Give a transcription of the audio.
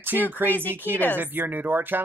Two Crazy Ketos. If you're new to our channel,